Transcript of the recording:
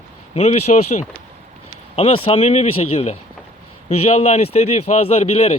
Bunu bir sorsun. Ama samimi bir şekilde. Yüce Allah'ın istediği farzları bilerek.